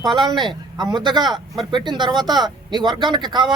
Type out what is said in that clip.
ఫలాల్ని ఆ ముద్దగా మరి పెట్టిన తర్వాత నీ వర్గానికి కావాలి.